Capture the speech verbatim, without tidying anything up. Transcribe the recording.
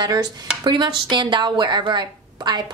Letters pretty much stand out wherever I I